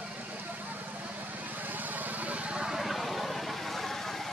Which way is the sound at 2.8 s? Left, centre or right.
Centre.